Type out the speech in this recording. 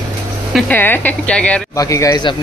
क्या कह रहे? बाकी गाइस अपने।